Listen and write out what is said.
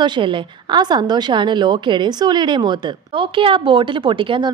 സന്തോഷമല്ലേ, ആ സന്തോഷമാണ് ലോക്കിയുടെയും സൂളിയുടെയും മുഖത്ത്. ലോക്കി ആ ബോട്ടിൽ പൊട്ടിക്കാൻ.